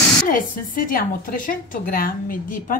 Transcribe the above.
Adesso inseriamo 300 grammi di